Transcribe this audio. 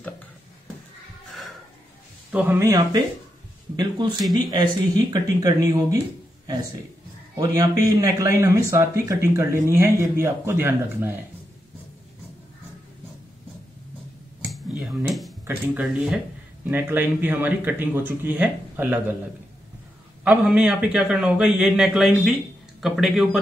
तक। तो हमें यहाँ पे बिल्कुल सीधी ऐसे ही कटिंग करनी होगी, ऐसे। और यहाँ पे नेकलाइन हमें साथ ही कटिंग कर लेनी है, ये भी आपको ध्यान रखना है। ये हमने कटिंग कर ली है, नेकलाइन भी हमारी कटिंग हो चुकी है अलग अलग। अब हमें यहाँ पे क्या करना होगा, ये नेकलाइन भी कपड़े के ऊपर।